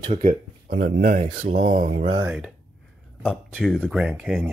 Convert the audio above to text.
Took it on a nice long ride up to the Grand Canyon.